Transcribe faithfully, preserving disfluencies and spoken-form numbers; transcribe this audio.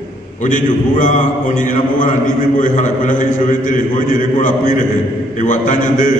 Ojejuhúva oñe'ẽramo guaraníme mbo'eharakuéra he'i chupe tereho ejere korapy rehe, eguata ñandéve.